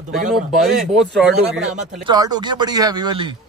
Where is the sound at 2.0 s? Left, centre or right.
Centre.